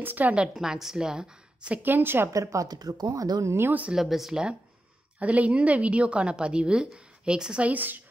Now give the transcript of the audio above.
Standard மேக்ஸில் second chapter பார்த்துட்ருக்கோம், அதுவும் நியூ சிலபஸில். அதில் இந்த வீடியோக்கான பதிவு எக்ஸசைஸ்.